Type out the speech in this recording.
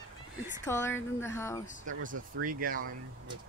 It's taller than the house. There was a 3-gallon with